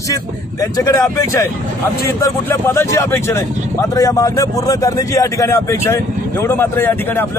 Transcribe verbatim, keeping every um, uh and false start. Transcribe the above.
त्यांच्याकडे अपेक्षा आहे. आमची इतर कुठल्या पदाची अपेक्षा नाही, मात्र या मागण्या पूर्ण करण्याची या ठिकाणी अपेक्षा आहे. एवढं मात्र या ठिकाणी आपल्या.